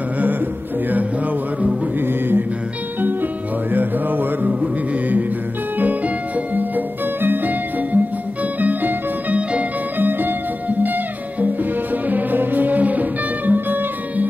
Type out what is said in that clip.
يا هوا روينا، يا هوا روينا.